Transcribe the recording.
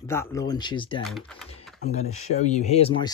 That launches down. I'm going to show you, here's my